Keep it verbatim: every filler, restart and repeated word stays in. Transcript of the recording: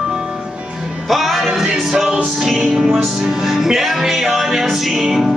Part of this whole scheme was to get me on your team.